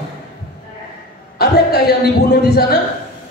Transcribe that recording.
Adakah yang dibunuh di sana?